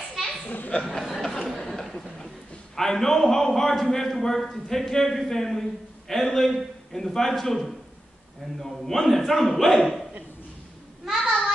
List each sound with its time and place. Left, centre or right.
0.5 s speech: left
0.7 s a man's voice: centre
8.8 s a man's voice: centre
11.1 s a sound: centre